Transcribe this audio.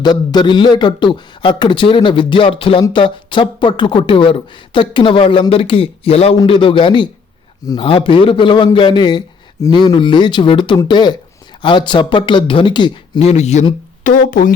దద్దరిల్లేటట్టు అక్కడ చేరిన విద్యార్థులంతా చప్పట్లు కొట్టేవారు. తక్కిన వాళ్ళందరికీ ఎలా ఉండేదో గాని నా పేరు పిలవంగానే నేను లేచి వెడుతుంటే ఆ చప్పట్ల ధ్వనికి నేను ఎంతో పొంగి.